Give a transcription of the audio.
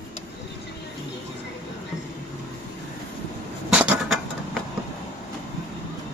法律により禁止されています。